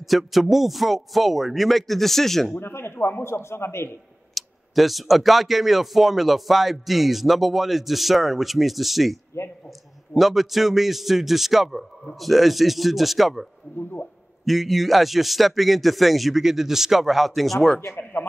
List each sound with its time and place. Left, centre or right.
0.3 s speech: centre
2.5 s speech: left
4.3 s speech: centre
17.7 s speech: left